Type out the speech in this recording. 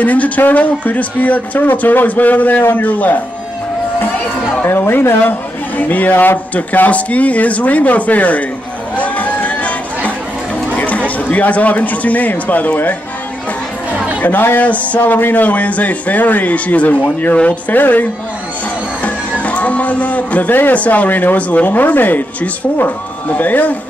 Ninja Turtle? Could just be a turtle turtle. He's way over there on your left. And Elena Miadokowski is Rainbow Fairy. You guys all have interesting names, by the way. Anaya Salarino is a fairy. She is a 1-year-old fairy. Nevaeh Salarino is a little mermaid. She's 4. Nevaeh?